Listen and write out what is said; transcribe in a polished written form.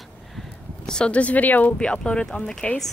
So this video will be uploaded on the case.